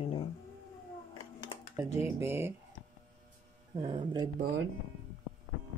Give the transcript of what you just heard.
RGB breadboard.